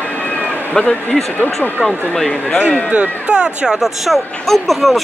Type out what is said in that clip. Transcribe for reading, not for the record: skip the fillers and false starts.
Maar hier zit ook zo'n kantelmechanisme. Inderdaad, ja, dat zou ook nog wel eens